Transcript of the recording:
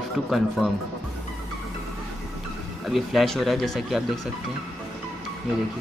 To confirm. अब ये flash हो रहा है जैसा कि आप देख सकते हैं, ये देखिए।